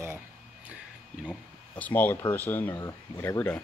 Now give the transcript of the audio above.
You know, a smaller person or whatever to